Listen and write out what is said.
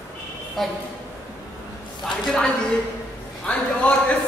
طيب بعد كده عندي إيه؟ عندي RS.